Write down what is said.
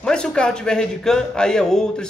Mas se o carro tiver Redcam, aí é outra.